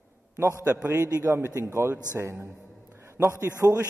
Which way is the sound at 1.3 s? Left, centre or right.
Right.